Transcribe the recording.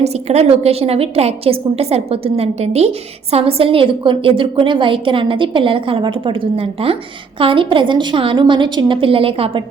ఇక్కడ లొకేషన్ అవి ట్రాక్ చేసుకుంటే సరిపోతుందంటండి. సమస్యలను ఎదుర్కొనే వైఖరి అన్నది పిల్లలకు అలవాటు పడుతుందంట. కానీ ప్రజెంట్ షాను మనం చిన్న పిల్లలే కాబట్టి.